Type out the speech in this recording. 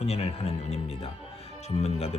혼인을 하는 운입니다. 전문가들.